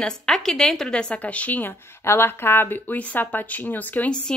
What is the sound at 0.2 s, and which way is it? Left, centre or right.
A woman's voice, centre.